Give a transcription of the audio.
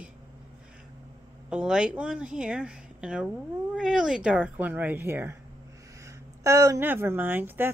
A light one here and a really dark one right here. Oh, never mind.